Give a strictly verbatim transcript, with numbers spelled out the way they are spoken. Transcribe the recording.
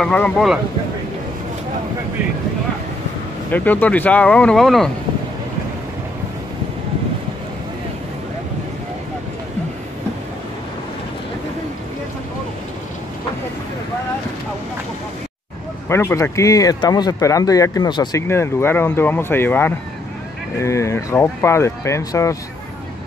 No hagan bola. Ya estoy autorizado, vámonos, vámonos. Bueno, pues aquí estamos esperando ya que nos asignen el lugar a donde vamos a llevar eh, ropa, despensas.